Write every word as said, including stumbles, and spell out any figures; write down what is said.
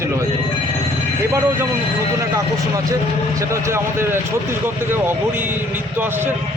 হয়তো। এবারেও যেমন নতুন একটা আকর্ষণ আছে, সেটা হচ্ছে আমাদের ছত্তিশগড় থেকে অঘোরী নৃত্য আসছে।